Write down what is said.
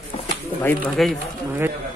भाई भगाई भगाई।